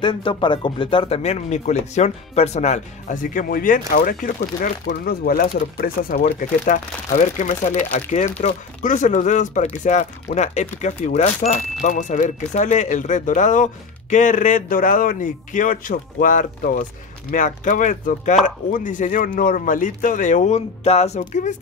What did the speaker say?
Para completar también mi colección personal. Así que muy bien, ahora quiero continuar con unos Voilá sorpresa sabor cajeta. A ver qué me sale aquí dentro. Crucen los dedos para que sea una épica figuraza. Vamos a ver qué sale. El red dorado. ¡Qué red dorado ni qué 8 cuartos! Me acaba de tocar un diseño normalito de un tazo. ¿Qué me